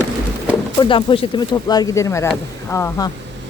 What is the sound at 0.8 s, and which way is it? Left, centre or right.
Speech, centre.